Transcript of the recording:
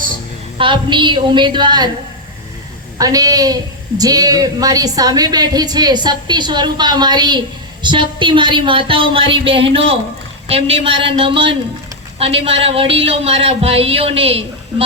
આપની ઉમેદવાર અને જે મારી સામે બેઠી છે શક્તિ સ્વરૂપા, મારી શક્તિ, મારી માતાઓ, મારી બહેનો, એમને મારા નમન અને મારા વડીલો, મારા ભાઈઓને.